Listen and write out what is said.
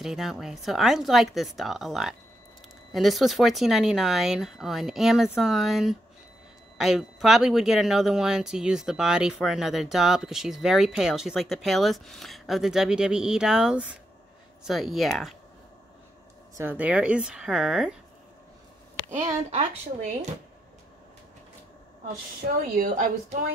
Don't we? So I like this doll a lot. And this was $14.99 on Amazon. I probably would get another one to use the body for another doll because she's very pale. She's like the palest of the WWE dolls. So yeah. So there is her. And actually, I'll show you. I was going